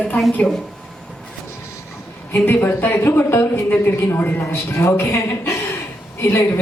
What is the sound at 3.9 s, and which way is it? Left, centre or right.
Speech, left.